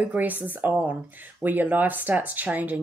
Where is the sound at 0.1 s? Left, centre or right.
Right.